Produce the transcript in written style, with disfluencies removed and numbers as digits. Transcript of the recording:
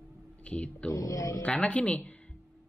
Gitu. Iya. Karena gini,